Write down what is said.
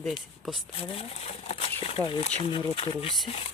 10 поставила. Шукаю, чи миротурусі.